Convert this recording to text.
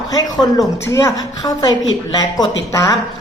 ให้คนหลงเชื่อเข้าใจผิดและกดติดตาม